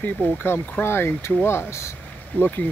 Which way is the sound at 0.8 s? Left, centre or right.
Left.